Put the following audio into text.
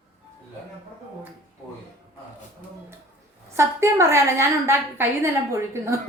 സത്യം പറയാലോ, ഞാൻ ഉണ്ടാക്കി കയ്യിൽ നിന്നെല്ലാം പൊഴിക്കുന്നു.